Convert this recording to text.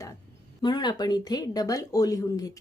म्हणून आपण इथे डबल ओ लिहून घेतलं.